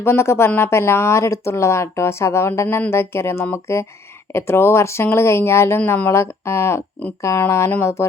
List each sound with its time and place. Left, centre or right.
0.0 s speech: left